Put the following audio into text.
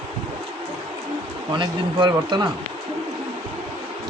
অনেকদিন পরে ভর্তা না।